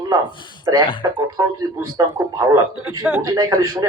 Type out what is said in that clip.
শুনলাম, তার একটা কথাও যদি বুঝতাম খুব ভালো লাগতো, কিছু বুঝি নাই, খালি শুনে।